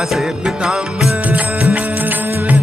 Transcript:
असे पितांबर.